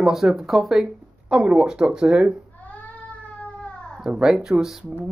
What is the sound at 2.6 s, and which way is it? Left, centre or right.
Cat, left.